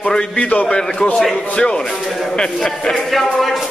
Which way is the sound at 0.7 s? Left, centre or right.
Centre.